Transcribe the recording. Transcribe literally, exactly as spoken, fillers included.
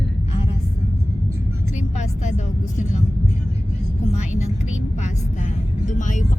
알았어. Cream pasta daw. Gusto nilang kumain ng cream pasta. Dumayo pa.